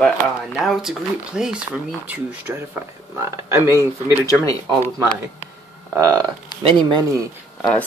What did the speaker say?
But now it's a great place for me to stratify for me to germinate all of my many, many